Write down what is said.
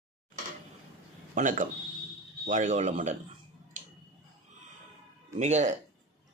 வணக்கம், வாழ்க வளமுடன். மிக